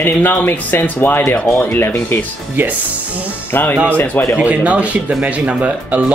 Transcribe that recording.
And it now makes sense why they're all 11Ks. Yes. Now it makes sense why they're all You can now hit the magic number a lot.